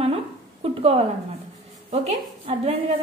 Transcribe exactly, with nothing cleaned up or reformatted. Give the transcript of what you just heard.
మనం కుట్టుకోవాలన్నమాట. ఓకే, అర్థమైంది కదా?